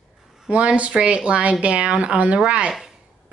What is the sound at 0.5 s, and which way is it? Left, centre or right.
A woman's voice, right.